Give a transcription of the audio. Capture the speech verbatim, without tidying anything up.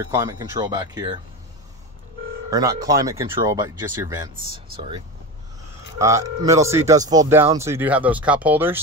Your climate control back here. Or not climate control, but just your vents, sorry. Uh, middle seat does fold down, so you do have those cup holders.